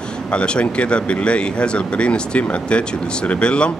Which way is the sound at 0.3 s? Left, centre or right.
Left.